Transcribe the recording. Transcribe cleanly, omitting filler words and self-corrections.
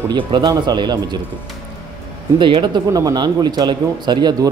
கூடிய பிரதான சாலையில் அமைஞ்சிருக்கு. இந்த இடத்துக்கும் நம்ம நான்கு வழிச்சாலைக்கும் சரியாக தூரம்.